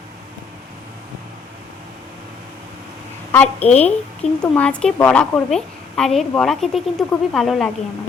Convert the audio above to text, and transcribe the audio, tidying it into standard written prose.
আর এই কিন্তু মাছকে বড়া করবে, আর এর বড়া খেতে কিন্তু খুবই ভালো লাগে আমার।